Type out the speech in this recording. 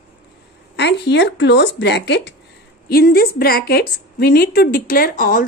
And here close bracket. In these brackets we need to declare all